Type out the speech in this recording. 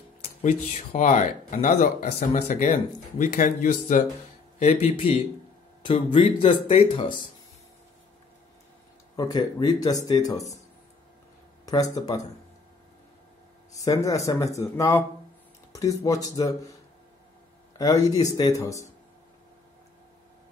We try another SMS again. We can use the app to read the status. Okay, read the status. Press the button. Send the SMS. Now, please watch the LED status.